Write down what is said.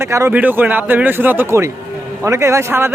কারো ভিডিও করি না, আপনার ভিডিও শুধুমাত্র করি। অনেকেই ভাই সারা।